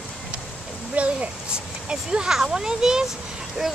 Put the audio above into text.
It really hurts. If you have one of these, you're